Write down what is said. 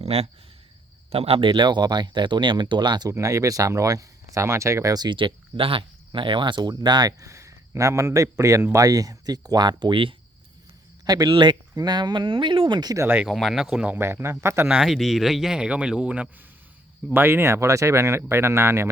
นะ ถ้าอัปเดตแล้วขออภัยแต่ตัวเนี้ยเป็นตัวล่าสุดนะ FS 300 สามารถใช้กับ LC7 ได้นะ L50 ได้ นะมันได้เปลี่ยนใบที่กวาดปุ๋ย ให้เป็นเหล็กนะมันไม่รู้มันคิดอะไรของมันนะคนออกแบบนะ พัฒนาให้ดีหรือให้แย่ก็ไม่รู้นะ ใบเนี่ยพอเราใช้ไปนานๆเนี่ย